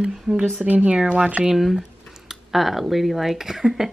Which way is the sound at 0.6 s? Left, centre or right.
Right.